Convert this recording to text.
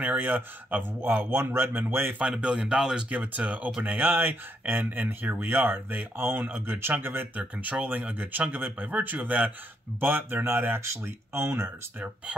Area of One Redmond Way, find $1 billion, give it to OpenAI, and here we are. They own a good chunk of it. They're controlling a good chunk of it by virtue of that, but they're not actually owners. They're